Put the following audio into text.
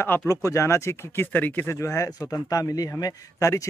आप लोग को जाना चाहिए कि किस तरीके से जो है स्वतंत्रता मिली हमें सारी।